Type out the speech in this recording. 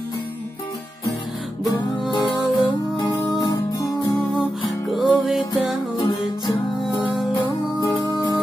বলো কবিতা হয়ে চলো।